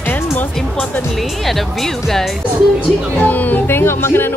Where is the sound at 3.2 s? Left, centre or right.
Left.